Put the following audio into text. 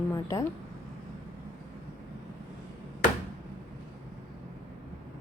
అనమాట.